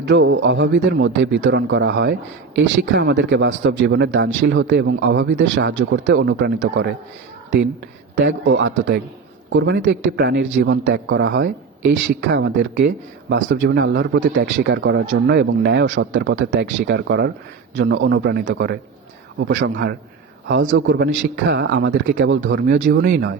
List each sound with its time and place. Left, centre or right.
0.1 s speech: right
8.2 s speech: right
20.7 s speech: right